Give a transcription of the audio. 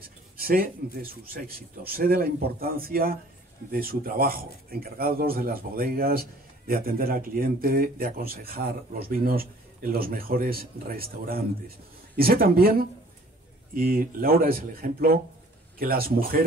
Sé de sus éxitos, sé de la importancia de su trabajo, encargados de las bodegas, de atender al cliente, de aconsejar los vinos en los mejores restaurantes. Y sé también, y Laura es el ejemplo, que las mujeres